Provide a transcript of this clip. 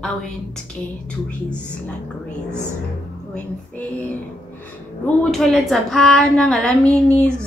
I went ke to his like res. Went there. Toilet zaphana ngalaa mini.